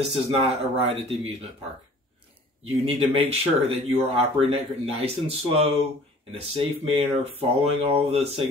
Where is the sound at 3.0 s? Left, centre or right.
Right.